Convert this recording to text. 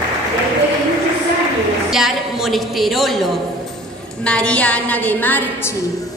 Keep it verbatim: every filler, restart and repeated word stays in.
Después de muchos años. Pilar Monesterolo, María Ana de Marchi.